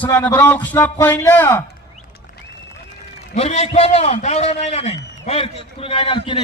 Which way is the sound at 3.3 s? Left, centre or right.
Left.